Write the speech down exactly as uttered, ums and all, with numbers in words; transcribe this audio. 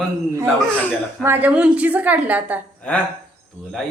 मग लावू खांद्याला खांदा. माझ्या उंचीचं काढलं आता. हा? तुला.